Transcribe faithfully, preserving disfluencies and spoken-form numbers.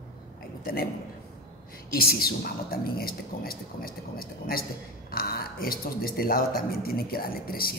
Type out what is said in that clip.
Ahí lo tenemos. Y si sumamos también este con este, con este, con este, con este, a estos de este lado también tienen que darle trescientos.